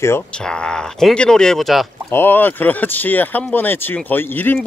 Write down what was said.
자, 공기놀이 해보자. 그렇지. 한 번에 지금 거의 1인분.